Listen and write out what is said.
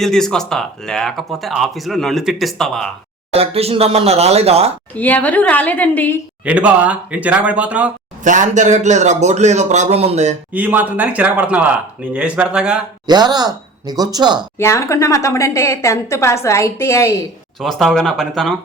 తీసుకొస్తా, లేకపోతే ఆఫీసులో నన్ను తిట్టిస్తావా? ఎలక్ట్రీషియన్ రమ్మన్నా, రాలేదా? ఎవరు రాలేదండి. ఏంటి బావా, ఏంటి చిరాకు పడిపోతున్నావు? ఫ్యాన్ తిరగట్లేదురా, బోర్డులో ఏదో ప్రాబ్లం ఉంది. ఈ మాత్రం దానికి చిరాకు పడుతున్నావా? నేను చేసి పెడతాగా. యారా, నీకొచ్చా? ఏమనుకుంటున్నా మా తమ్ముడంటే 10th pass, ITI. చూస్తావుగా నా పనితనం.